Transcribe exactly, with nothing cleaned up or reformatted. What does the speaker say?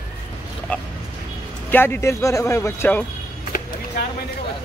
क्या डिटेल्स पर है भाई बच्चा हो? अभी चार महीने का.